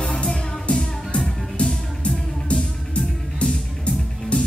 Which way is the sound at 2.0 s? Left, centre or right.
Left.